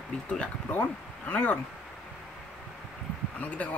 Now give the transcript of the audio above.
Dito, yakap doon. Ano yon? Anong ginagawa?